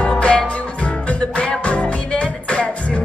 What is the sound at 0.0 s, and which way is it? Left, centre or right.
Music, left.